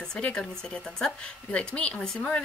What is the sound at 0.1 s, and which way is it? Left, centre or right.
A woman's voice, centre.